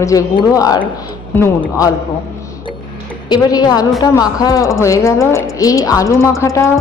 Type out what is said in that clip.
যে গুঁড়ো আর নুন অল্প। এবার এই আলুটা মাখা হয়ে গেল। এই আলু মাখাটা।